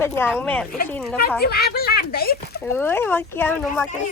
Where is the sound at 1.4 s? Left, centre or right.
Left.